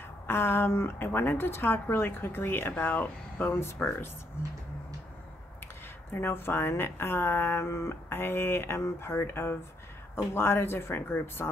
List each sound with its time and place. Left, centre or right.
0.3 s speech: left
6.1 s speech: left